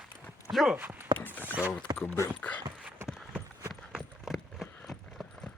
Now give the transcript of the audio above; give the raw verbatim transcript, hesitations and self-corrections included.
Йо! Така от кобилка.